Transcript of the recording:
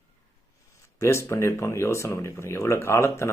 Waste பண்ணியிருப்போம்னு யோசனை பண்ணியிருப்போம். எவ்வளோ காலத்தை.